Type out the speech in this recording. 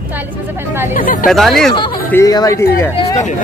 40 में से 45। 45? ठीक है भाई, ठीक है।